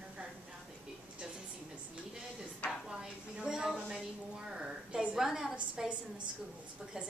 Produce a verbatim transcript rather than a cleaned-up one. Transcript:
Kindergarten now? That it doesn't seem as needed? Is that why we don't Well, have them anymore? Or is it- They run out of space in the schools because